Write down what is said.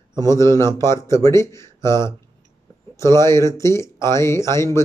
முதல்ல நாம் பார்த்தபடி 950.